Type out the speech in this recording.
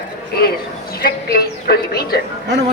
Is strictly prohibited.